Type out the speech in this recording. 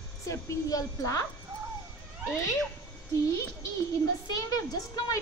Say P L pla, A T E. In the same way, just now I